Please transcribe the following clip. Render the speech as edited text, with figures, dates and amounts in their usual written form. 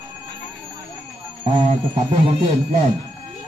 Tetabuh mangkin, Lon.